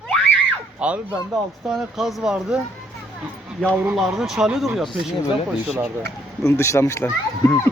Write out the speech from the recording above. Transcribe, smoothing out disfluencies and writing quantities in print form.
Abi bende 6 tane kaz vardı. Yavrularını çalıyorduk ya, peşimizden koşuyorlardı. Bunu dışlamışlar.